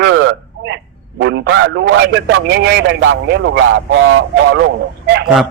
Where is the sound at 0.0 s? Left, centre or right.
Right.